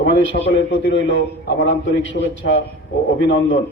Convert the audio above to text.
তোমাদের সকলের প্রতি রইল আমার আন্তরিক শুভেচ্ছা ও অভিনন্দন।